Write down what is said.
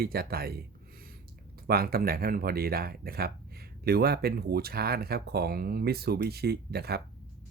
ที่จะใส่ วางตำแหน่งให้มันพอดีได้นะครับ หรือว่าเป็นหูช้างนะครับของ Mitsubishi นะครับ